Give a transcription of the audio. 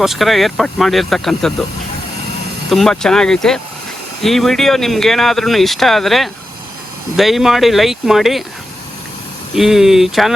ಗೋಸ್ಕರ ಏರ್ಪಾಟು ಮಾಡಿರ್ತಕ್ಕಂಥದ್ದು. ತುಂಬ ಚೆನ್ನಾಗೈತೆ. ಈ ವಿಡಿಯೋ ನಿಮ್ಗೇನಾದ್ರೂ ಇಷ್ಟ ಆದರೆ ದಯಮಾಡಿ ಲೈಕ್ ಮಾಡಿ. ಈ ಚಾನಲ್.